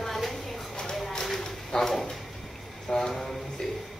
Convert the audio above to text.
มาเล่นเพลงขอเวลาอยู่ ครับผม3 4